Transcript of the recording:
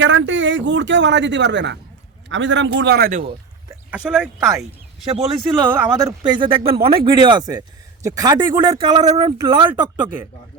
Guarantee এই গুড় কেউ বানাই দিতে পারবে না, আমি যেরকম গুড় বানাই দেবো। আসলে তাই সে বলেছিল, আমাদের পেজে দেখবেন অনেক ভিডিও আছে যে খাঁটি গুড়ের কালার লাল টকটকে।